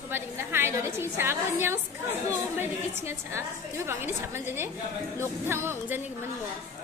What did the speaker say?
Ba dingna hai, da·ode ching cha·ako niangskabo, mai dake chinga cha·a. Diba bang·eni cha·man·jane, noktango ong·jani gimin mo.